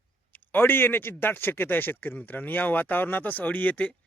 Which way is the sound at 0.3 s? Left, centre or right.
Left.